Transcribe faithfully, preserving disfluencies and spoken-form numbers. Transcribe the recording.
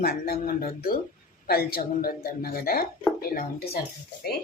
మందంగా ఉండొద్దు, పల్చగా ఉండొద్దు అన్నా కదా, ఇలా ఉంటే సరిపోతుంది.